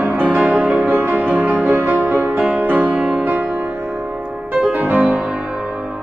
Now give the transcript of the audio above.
(no speech)